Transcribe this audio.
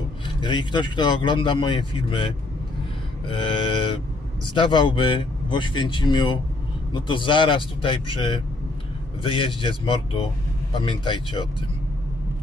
Jeżeli ktoś, kto ogląda moje filmy, zdawałby w Oświęcimiu, no to zaraz tutaj przy wyjeździe z mordu, pamiętajcie o tym.